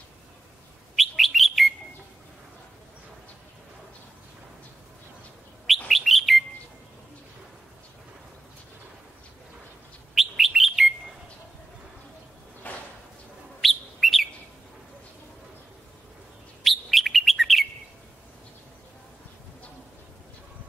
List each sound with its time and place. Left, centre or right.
0.9 s bird: centre
5.9 s bird: centre
10.1 s bird: centre
12.6 s a sound: left
13.6 s bird: centre
16.6 s bird: centre